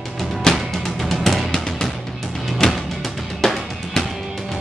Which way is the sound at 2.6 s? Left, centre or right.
Centre.